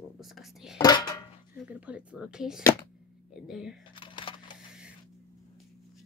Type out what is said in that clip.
A little disgusting. I'm gonna put its little case in there.